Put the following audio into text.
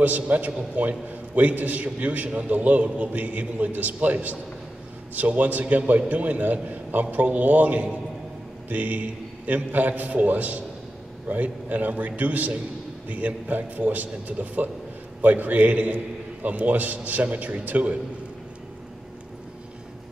Symmetrical point, weight distribution under load will be evenly displaced. So once again, by doing that, I'm prolonging the impact force, right? And I'm reducing the impact force into the foot by creating a more symmetry to it.